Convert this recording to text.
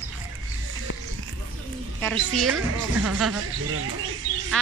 Carousel?